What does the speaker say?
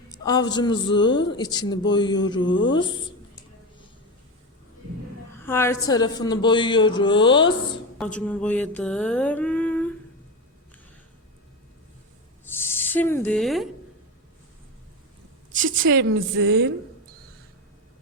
Avcumuzun içini boyuyoruz. Her tarafını boyuyoruz. Avcumu boyadım. Şimdi çiçeğimizin